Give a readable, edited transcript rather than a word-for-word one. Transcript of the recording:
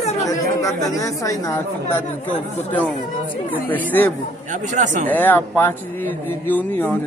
A dificuldade não é sair nada, a dificuldade que eu tenho, que eu percebo é a abstração. É a parte de união.